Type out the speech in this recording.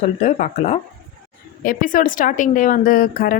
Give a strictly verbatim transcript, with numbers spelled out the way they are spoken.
சொல்லிட்டு பார்க்கலாம். எபிசோட் ஸ்டார்டிங்லேயே வந்து கரண்.